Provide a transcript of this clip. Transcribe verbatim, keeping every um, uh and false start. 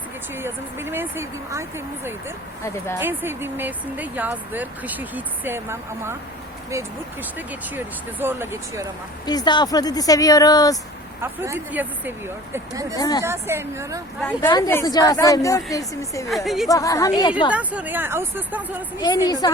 Geçiyor yazımız. Benim en sevdiğim ay Temmuz ayıdır. Hadi be. En sevdiğim mevsim de yazdır. Kışı hiç sevmem ama mecbur kışta geçiyor işte. Zorla geçiyor ama. Biz de Afrodit'i seviyoruz. Afrodit yazı seviyor. Ben de sıcağı sevmiyorum. Ben, Ben de sıcağı sevmiyorum. Ben dört mevsimi seviyorum. Bak Hamiyet bak. Eylül'den sonra yani Ağustos'tan sonrasını hiç En iyisi. sevmiyorum.